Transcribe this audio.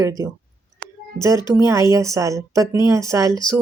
देऊ. जर तुम्ही आई असाल, पत्नी असाल, सून.